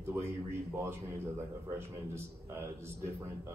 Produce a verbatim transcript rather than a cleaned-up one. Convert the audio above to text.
The way he reads ball screens as like a freshman, just uh, just different.